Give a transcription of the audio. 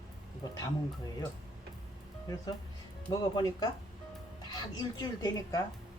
이거 담은 거예요. 그래서 먹어보니까 딱 일주일 되니까.